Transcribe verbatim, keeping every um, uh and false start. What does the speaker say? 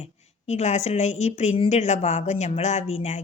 ഈ ഗ്ലാസ്സിലുള്ള ഈ പ്രിന്റുള്ള ഭാഗം നമ്മൾ ആ വിനാഗിരി.